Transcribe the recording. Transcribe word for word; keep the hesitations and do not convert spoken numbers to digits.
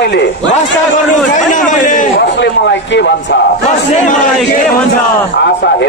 मैले वास्ता गर्नु छैन मैले। कसले मलाई के भन्छ, कसले मलाई के भन्छ। आशा।